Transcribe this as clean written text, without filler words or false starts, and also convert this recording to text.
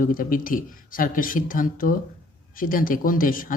বৃদ্ধি। সার্কের সিদ্ধান্তে কোন দেশ?